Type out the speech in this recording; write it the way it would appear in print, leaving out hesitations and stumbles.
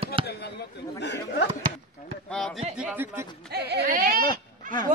Dik, dik, dik, dik.